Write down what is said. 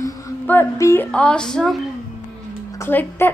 But be awesome. Click that.